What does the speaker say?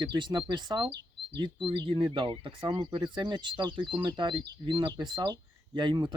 Тобто написав, відповіді не дав. Так само перед цим я читав той коментар, він написав, я йому так.